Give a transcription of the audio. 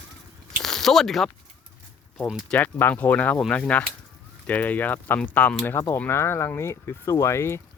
สวัสดีครับ ผมแจ็คบางโพนะครับผมนะพี่นะ เจอกันอีกแล้วครับต่ำๆเลยครับผมนะรังนี้สวย